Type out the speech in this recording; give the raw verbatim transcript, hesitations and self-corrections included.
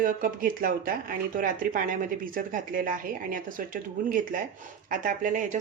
Cup घेतला होता आणि तो रात्री पाण्यामध्ये भिजत घातलेला आहे आणि आता स्वच्छ धुवून घेतला आहे. आता आपल्याला ह्याच्या